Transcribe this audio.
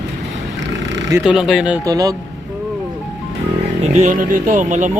Dito lang kayo natutulog? Oo. Hindi ano dito, malamok.